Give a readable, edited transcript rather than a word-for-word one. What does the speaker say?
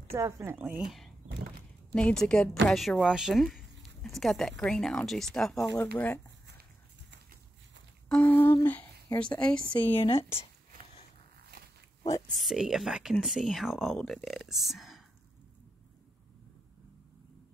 Definitely needs a good pressure washing. It's got that green algae stuff all over it. Here's the AC unit. Let's see if I can see how old it is.